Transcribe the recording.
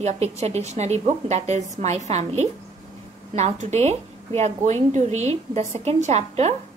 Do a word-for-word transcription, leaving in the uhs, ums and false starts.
Your picture dictionary book, that is My Family. Now today we are going to read the second chapter.